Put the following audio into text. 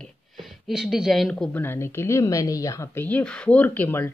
इस डिजाइन को बनाने के लिए मैंने यहाँ पे ये 4 के।